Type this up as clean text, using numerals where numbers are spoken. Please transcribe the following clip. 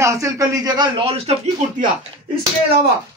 हासिल कर लीजिएगा लॉल स्टफ की कुर्तियां। इसके अलावा।